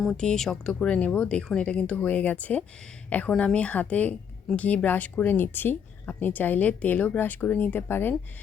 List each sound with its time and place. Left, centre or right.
0.1 s speech: centre
0.7 s speech: centre; by 8.1 s left